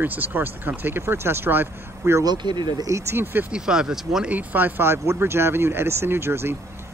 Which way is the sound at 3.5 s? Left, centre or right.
Centre.